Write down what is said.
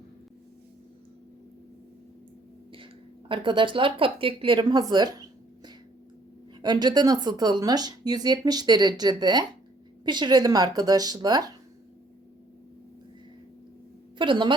Arkadaşlar, cupcake'lerim hazır. Önceden ısıtılmış 170 derecede pişirelim arkadaşlar. Fırınıma